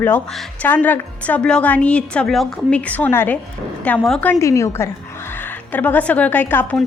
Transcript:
Blog, चांदरातचा blog आणि ईदचा blog mix होणार आहे, त्यामुळं कंटिन्यू करा. तर बघा, सगळं काही कापून.